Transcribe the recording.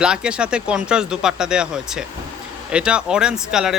ব্ল্যাকের সাথে কন্ট্রাস্ট দুপাট্টা দেওয়া হয়েছে। এটা অরেঞ্জ কালারের।